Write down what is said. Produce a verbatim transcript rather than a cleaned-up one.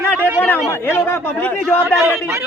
ટેકોને અમા- એ લોકો પબ્લિકની જવાબદારી હતી.